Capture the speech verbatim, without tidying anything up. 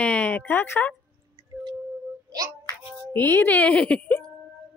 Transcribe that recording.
খা খা। ই রে।